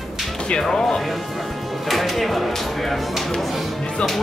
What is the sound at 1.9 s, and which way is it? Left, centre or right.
Speech, centre.